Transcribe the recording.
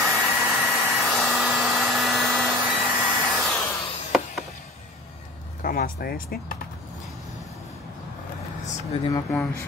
Cam asta este. Să vedem acum.